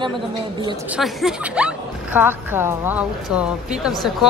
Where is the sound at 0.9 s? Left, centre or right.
Centre.